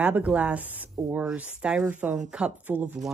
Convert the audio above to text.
Grab a glass or styrofoam cup full of water.